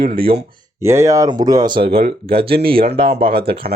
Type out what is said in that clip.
AR Murugadoss அவர்கள் கஜினி இரண்டாம் பாகத்தை.